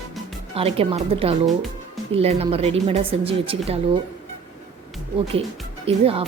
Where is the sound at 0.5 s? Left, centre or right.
Right.